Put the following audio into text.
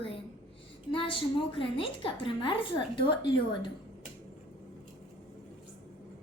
Наша мокра нитка примерзла до льоду.